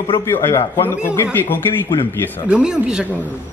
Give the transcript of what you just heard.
Propio, ahí va. ¿Con qué vehículo empieza? Lo mío empieza con.